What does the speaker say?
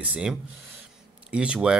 Each were.